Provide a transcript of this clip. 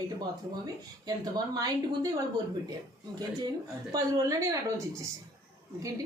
Bathroom అవి ఎంత బాగుంది. మా ఇంటి ముందే వాళ్ళు బోర్డు పెట్టారు. ఇంకేం చేయను, 10 రోజుల్లో నేను అడ్వాన్స్ ఇచ్చేసాను. ఇంకేంటి?